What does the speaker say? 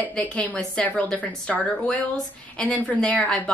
That came with several different starter oils, and then from there I